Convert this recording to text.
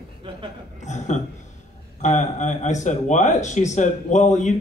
I said, what? She said, well, you